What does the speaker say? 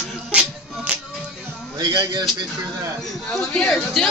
Well, you gotta get a picture of that. Here, do.